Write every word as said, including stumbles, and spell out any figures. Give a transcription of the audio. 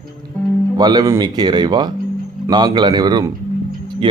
வல்லமை மிக்க இறைவா, நாங்கள் அனைவரும்.